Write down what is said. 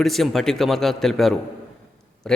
CM Bhatti Vikramarka తెలిపారు.